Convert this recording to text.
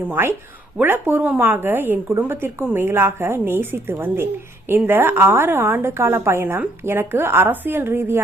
உளப்பூர்வமாக என் குடும்பத்திற்கும் மேலாக நேசித்து வந்தேன். இந்த 6 ஆண்டு கால பயணம் எனக்கு அரசியல் ரீதியான